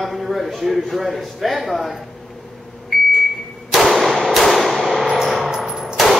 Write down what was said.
When you're ready, shooters ready. Stand by.